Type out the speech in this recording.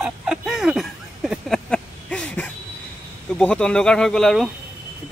তো বহুত অন্ধকাৰ হৈ গ'ল আৰু।